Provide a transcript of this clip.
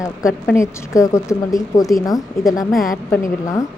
Cut பண்ணி வச்சுருக்க கொத்தமல்லி, புதினா இதெல்லாமே ஆட் பண்ணி விடலாம்.